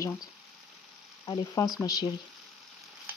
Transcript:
Allez, fonce ma chérie.